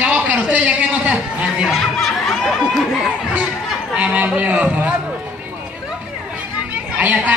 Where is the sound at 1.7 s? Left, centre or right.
Centre.